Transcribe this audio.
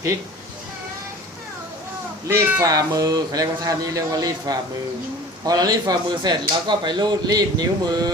พลิก รีดฝ่ามือเขาเรียกว่าท่านี้เรียกว่ารีดฝ่ามือ พอเรารีดฝ่ามือเสร็จเราก็ไปรีดนิ้วมือ